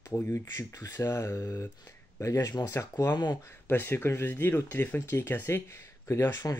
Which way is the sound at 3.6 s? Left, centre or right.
Left.